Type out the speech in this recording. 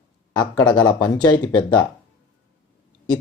అక్కడ గల పంచాయతీ పెద్ద.